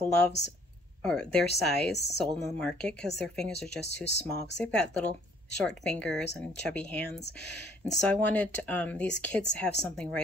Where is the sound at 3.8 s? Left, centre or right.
Left.